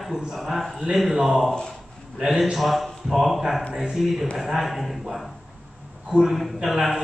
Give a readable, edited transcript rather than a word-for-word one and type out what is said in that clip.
คุณสามารถเล่น long และเล่น short พร้อมกันในซีรีส์เดียวกันได้ในหนึ่งวัน คุณกำลัง